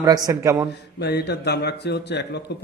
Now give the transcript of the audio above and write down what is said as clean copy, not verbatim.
রাখছেন কেমন? ভাই, এটার দাম রাখছে হচ্ছে 1 লক্ষ।